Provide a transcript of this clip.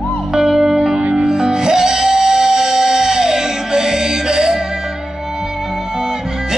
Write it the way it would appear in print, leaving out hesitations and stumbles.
Hey, baby.